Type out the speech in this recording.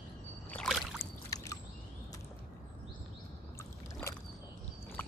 (no speech)